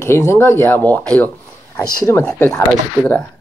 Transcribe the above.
개인 생각이야. 뭐, 아이고, 아, 싫으면 댓글 달아, 이 새끼들아.